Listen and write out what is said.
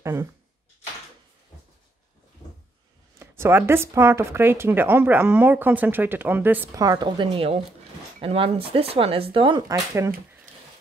In. So at this part of creating the ombre, I'm more concentrated on this part of the nail. And once this one is done, I can